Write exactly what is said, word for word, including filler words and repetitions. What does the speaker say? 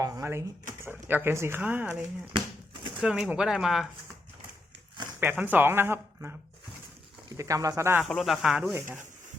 ล่องอะไรอย่างงี้อยากเห็นสินค้าอะไรเงี้ย เครื่องนี้ผมก็ได้มา แปดพันสองนะครับนะครับ กิจกรรม Lazada เขาลดราคาด้วยนะ